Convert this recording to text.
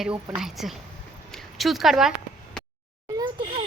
Open आहे, चल shoes काढ बाळ.